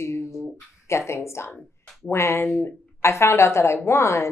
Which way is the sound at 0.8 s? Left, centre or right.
Left.